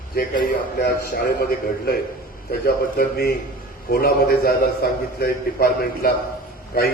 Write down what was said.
जे काही आपल्या शाळेमध्ये घडलंय त्याच्याबद्दल मी खोलामध्ये जायला सांगितलंय डिपार्टमेंटला. काही.